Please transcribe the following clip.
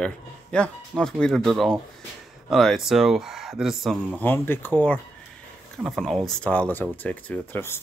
Yeah, not weird at all. All right, so there is some home decor, kind of an old style that I will take to a thrift.